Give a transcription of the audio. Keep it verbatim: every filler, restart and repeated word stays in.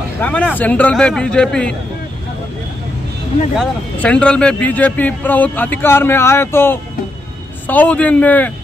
Central में BJP central में BJP अधिकार में आए तो सौ दिन में।